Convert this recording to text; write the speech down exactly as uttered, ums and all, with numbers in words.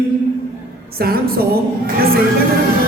สามสองเกษตรวัฒนพ